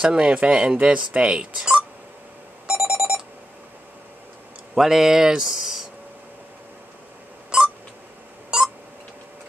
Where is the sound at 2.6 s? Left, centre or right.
Centre.